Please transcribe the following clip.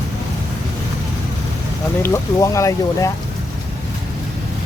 ตอนนี้ล้วงอะไรอยู่เนี่ย